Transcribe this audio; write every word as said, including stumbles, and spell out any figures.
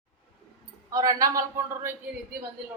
ಅವ್ರ ಅಣ್ಣ ಮಲ್ಕೊಂಡ್ರು ಈಕಿ ನಿದ್ದೆ ಬಂದಿಲ್ಲ.